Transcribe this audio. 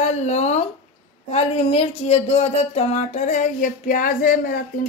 लौंग, काली मिर्च, ये 2 अदद टमाटर है, ये प्याज है मेरा 3।